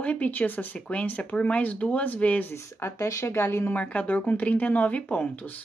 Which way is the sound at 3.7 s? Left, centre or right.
Left.